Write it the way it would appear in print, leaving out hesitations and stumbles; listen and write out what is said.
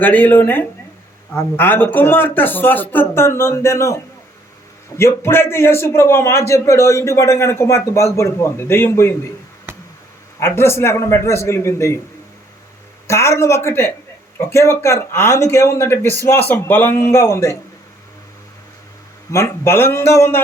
గడియలోనే ఆమె కుమార్తె స్వస్థత నొందెను. ఎప్పుడైతే యేసు ప్రభు ఆ మాట చెప్పాడో ఇంటికి పడంగానే కుమార్తె బాగుపడిపోయింది, దెయ్యం పోయింది. అడ్రస్ లేకుండా మద్రాస్ కలిపింది దెయ్యం. కారణం ఒక్కటే, ఒకే ఒక్క, ఆమెకి ఏముందంటే విశ్వాసం బలంగా ఉంది. బలంగా ఉంది.